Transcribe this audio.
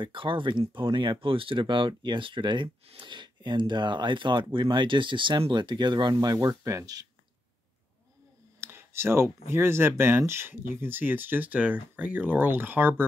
The carving pony I posted about yesterday, and I thought we might just assemble it together on my workbench. So here's that bench. You can see it's just a regular old Harbor.